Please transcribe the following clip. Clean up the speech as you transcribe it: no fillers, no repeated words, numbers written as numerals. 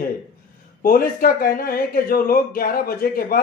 है। पुलिस का कहना है कि जो लोग 11 बजे के बाद।